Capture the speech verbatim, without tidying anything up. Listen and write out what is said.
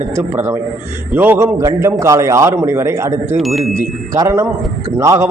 அடுத்து பிரதமை. யோகம் கண்டம் காலை ஆறு மணி வரை, அடுத்து விருத்தி. கரணம் நாகவ.